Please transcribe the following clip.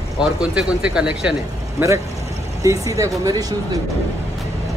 और कौन से कौन से कलेक्शन है। मेरे टीसी देखो, मेरी शूज़ देखो।